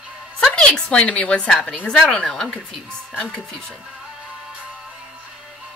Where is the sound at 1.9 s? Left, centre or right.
Centre.